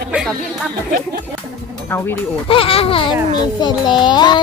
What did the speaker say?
เอาวิดีโอ ให้อาหารหมีเสร็จแล้ว